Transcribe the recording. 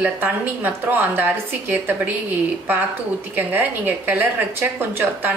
இல்லை தண்ணி மாத்திரம் அந்த அரிசிக்கு ஏற்றபடி பார்த்து ஊற்றிக்கங்க. நீங்கள் கிளறச்ச கொஞ்சம்.